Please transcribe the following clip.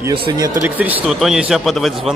Если нет электричества, то нельзя подавать звонки.